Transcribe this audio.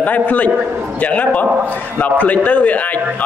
តែភ្លេចអញ្ចឹងណាបងដល់ភ្លេចទៅវាអាច។